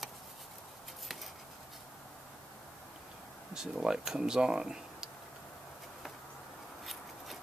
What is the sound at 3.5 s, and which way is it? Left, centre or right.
Speech, centre.